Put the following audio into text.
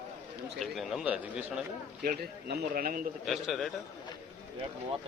ನಮ್ದು ಜಗದೀಶ್ ಅಣ್ಣ. ಕೇಳ್ರಿ, ನಮ್ಮ ರಾಣೆಮಂದ. ಎಷ್ಟು ರೇಟ್?